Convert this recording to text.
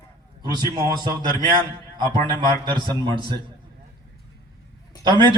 કૃષિ મહોત્સવ દરમિયાન આપણને માર્ગદર્શન મળશે. તમે.